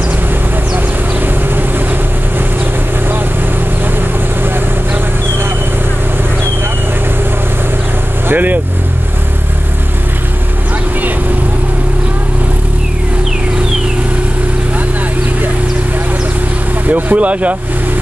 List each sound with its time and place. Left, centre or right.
8.3 s vehicle: right
16.8 s speech: right